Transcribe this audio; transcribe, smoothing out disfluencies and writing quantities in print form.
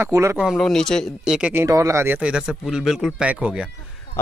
Cooler को हम लोग नीचे एक एक ईंट और लगा दिया तो इधर से बिल्कुल पैक हो गया।